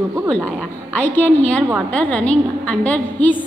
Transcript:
को बुलाया। I can hear water running under his.